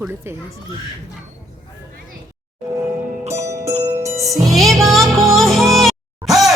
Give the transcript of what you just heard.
सेवा को है।